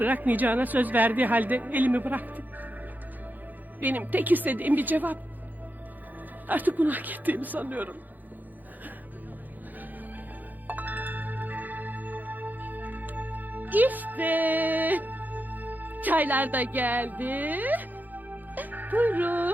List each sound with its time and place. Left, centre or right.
0.0 s a woman's voice: right
3.8 s a woman's voice: right
6.5 s a woman's voice: right
10.7 s music: right